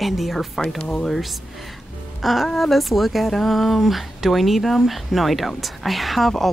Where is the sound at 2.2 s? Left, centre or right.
Centre.